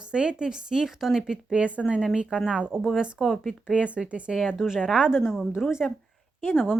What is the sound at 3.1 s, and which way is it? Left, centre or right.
Speech, centre.